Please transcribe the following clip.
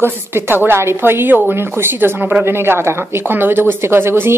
Cose spettacolari. Poi io con il cucito sono proprio negata e quando vedo queste cose così.